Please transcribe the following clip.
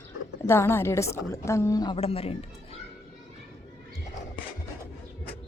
ഇതാണ് ആര്യയുടെ സ്കൂൾ. ഇതങ്ങ് അവിടം വരെ ഉണ്ട്.